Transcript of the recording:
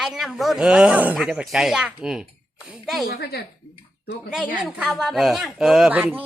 น้ำล้น เออ จะไปไกล ได้ ว่าเขาจะตก ได้ยินข่าวว่ามันย่าง เออ เพิ่น